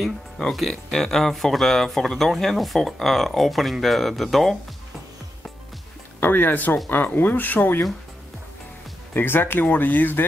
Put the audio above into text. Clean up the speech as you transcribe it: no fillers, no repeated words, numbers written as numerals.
Okay, for the door handle, for opening the door. Okay guys, so we'll show you exactly what it is.